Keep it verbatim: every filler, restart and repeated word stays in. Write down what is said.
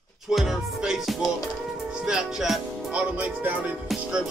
Twitter, Facebook, Snapchat, all the links down in the description.